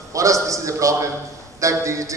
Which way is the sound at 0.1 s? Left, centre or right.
Right.